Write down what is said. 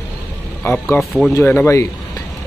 आपका फ़ोन जो है ना भाई।